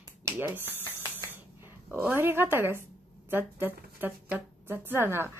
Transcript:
よし。終わり方が雑だな。